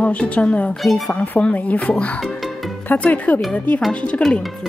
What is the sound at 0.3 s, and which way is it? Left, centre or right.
Speech, centre.